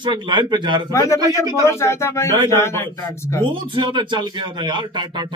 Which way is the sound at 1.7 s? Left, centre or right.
Centre.